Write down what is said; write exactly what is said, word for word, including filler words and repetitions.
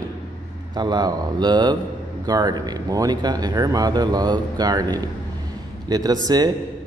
Tá lá, ó. Love gardening. Monica and her mother love gardening. Letra C.